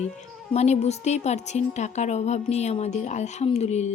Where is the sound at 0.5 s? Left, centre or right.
Left.